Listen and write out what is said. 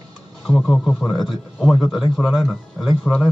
Guck mal, guck mal, guck mal, Freunde. Oh mein Gott, er lenkt von alleine. Er lenkt von alleine.